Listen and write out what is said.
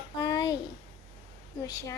ไป หนูใช้